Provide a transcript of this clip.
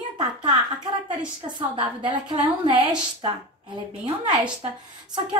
Minha Tatá, a característica saudável dela é que ela é honesta. Ela é bem honesta. Só que